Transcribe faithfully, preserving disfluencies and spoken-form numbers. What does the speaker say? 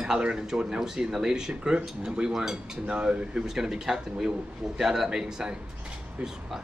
Halloran and Jordan Elsey in the leadership group, and we weren't to know who was going to be captain. We all walked out of that meeting saying, "Who's uh,